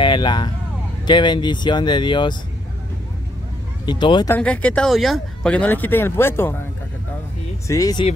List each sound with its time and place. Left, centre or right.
0.0 s speech: centre
3.8 s speech: centre
4.3 s speech: centre
7.6 s speech: centre